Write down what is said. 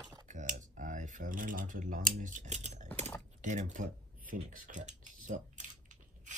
Because I filled my launch with Longinus and I didn't put Phoenix Crest. So.